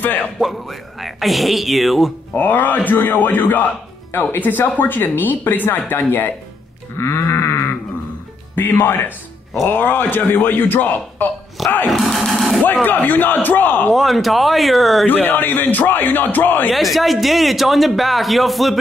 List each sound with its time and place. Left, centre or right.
0.0 s a man's voice: left
0.4 s speech: centre
2.3 s a man's voice: left
7.0 s sheep: left
8.5 s a man's voice: left
11.6 s speech: centre
12.8 s a man's voice: left
13.9 s speech: centre
15.0 s a man's voice: left
16.7 s speech: centre